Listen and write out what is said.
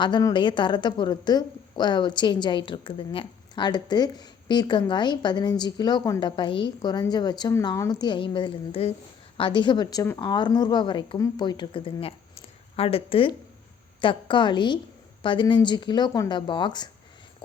அதனுடைய தரத்தை பொறுத்து சேஞ்ச் ஆகிட்டு இருக்குதுங்க. அடுத்து பீர்க்கங்காய் 15 கிலோ கொண்ட பை குறைஞ்சபட்சம் 450லேருந்து அதிகபட்சம் 600 ரூபா வரைக்கும் போயிட்டுருக்குதுங்க. அடுத்து தக்காளி 15 கிலோ கொண்ட பாக்ஸ்.